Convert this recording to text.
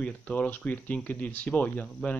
o allo squirting che dir si voglia, bene?